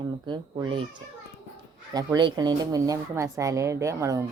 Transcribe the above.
നമുക്ക് പുളി ഒഴിച്ച്, അല്ല, പുളി ഒഴിക്കണതിന്റെ മുന്നേ നമുക്ക് മസാല ഇടുക, മുളകും.